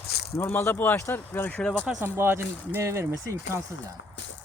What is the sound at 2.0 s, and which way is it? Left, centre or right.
Speech, right.